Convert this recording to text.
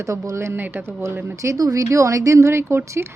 তো বললেন না, এটা তো বললেন না। যেহেতু ভিডিও অনেক দিন ধরেই করছি।